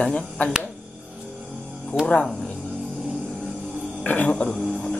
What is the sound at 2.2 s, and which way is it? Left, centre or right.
Cricket, centre.